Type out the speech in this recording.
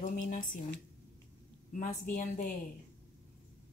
Dominación, más bien de.